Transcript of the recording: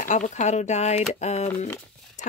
Avocado dyed.